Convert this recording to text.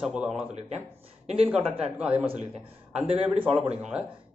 போதும், அவ்வளோ சொல்லியிருக்கேன். இந்தியன் கான்ட்ராக்ட் ஆக்ட்டுக்கும் அதே மாதிரி சொல்லியிருக்கேன். அந்த வே எப்படி ஃபாலோ பண்ணிக்கோங்க.